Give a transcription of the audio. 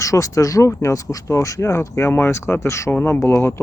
6 жовтня, от скуштувавши ягодку, я маю сказати, що вона була готова.